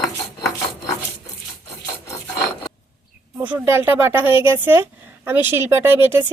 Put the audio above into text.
মুসুর ডালটা বাটা হয়ে গেছে। আমি শিলপাটায় বেটেছি।